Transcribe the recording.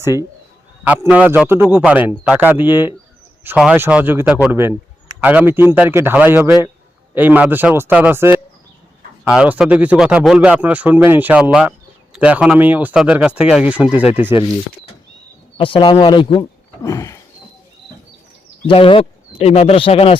আপনারা যতটুকু পারেন টাকা দিয়ে সহায় সহযোগিতা করবেন। আগামী 3 তারিখে ঢালাই হবে। এই মাদ্রাসার ওস্তাদ আছে, আর ওস্তাদের কিছু কথা বলবে, আপনারা শুনবেন ইনশাআল্লাহ। তো এখন আমি ওস্তাদের কাছ থেকে আর কি শুনতে চাইতেছি আর কি। আসসালামু আলাইকুম। যাই হোক, এই মাদ্রাসাখানা।